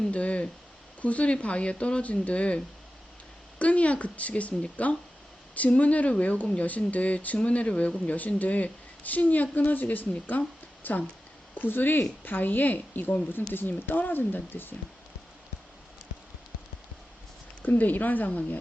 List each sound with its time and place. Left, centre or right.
0.1 s speech: left
3.6 s speech: left
17.6 s speech: left